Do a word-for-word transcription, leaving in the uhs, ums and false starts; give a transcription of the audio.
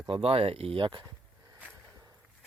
Закладає і як.